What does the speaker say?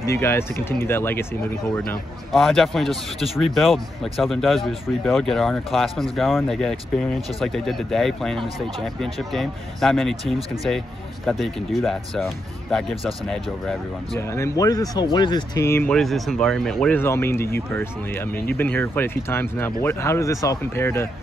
You guys to continue that legacy moving forward now? Definitely just rebuild like Southern does. We just rebuild, get our underclassmen going. They get experience just like they did today playing in the state championship game. Not many teams can say that they can do that, so that gives us an edge over everyone. So. Yeah, and then what is this team, what is this environment, what does it all mean to you personally? I mean, you've been here quite a few times now, but how does this all compare to